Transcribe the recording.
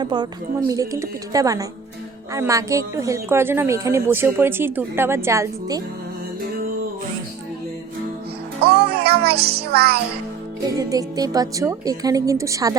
বড় ঠাকুমা মিলে কিন্তু পিঠেটা বানায়। আর মাকে একটু হেল্প করার জন্য আমি এখানে বসেও পড়েছি দুধটা আবার জাল দিতে। ওম নমঃ শিবায়। এই যে দেখতেই পাচ্ছ, এখানে কিন্তু সাদা।